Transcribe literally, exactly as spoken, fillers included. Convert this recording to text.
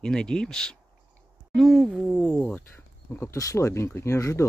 И надеемся. Ну вот, ну как-то слабенько, не ожидал.